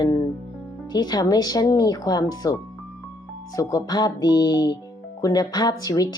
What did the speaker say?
ที่ทำให้ฉันมีความสุข สุขภาพดี คุณภาพชีวิต